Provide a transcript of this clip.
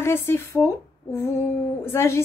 Paraissez faux, vous agissez.